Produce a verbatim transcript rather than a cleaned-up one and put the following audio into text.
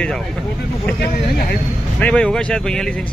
जाओ। नहीं भाई, होगा शायद बयालीस इंच।